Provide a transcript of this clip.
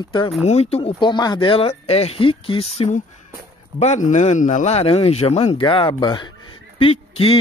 Muito, o pomar dela é riquíssimo. Banana, laranja, mangaba, piqui.